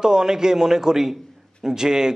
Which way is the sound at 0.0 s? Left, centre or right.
Right.